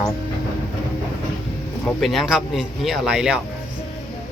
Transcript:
เอา บ่เป็นหยังครับนี่มีอะไรแล้ว